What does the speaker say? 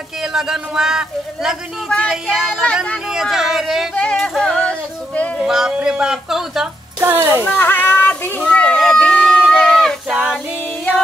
के लगनवा लगनी चिड़ैया लगन लिए जाए रे। बाप रे बाप, कहू त। धीरे धीरे चालियो।